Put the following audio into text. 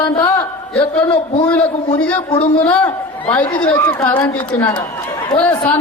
అంట ఎక్కడో భూమిలకు మునిగి బుడుంగున బయటికి తెచ్చి కరెంట్ ఇచ్చినాడు. ఒరే.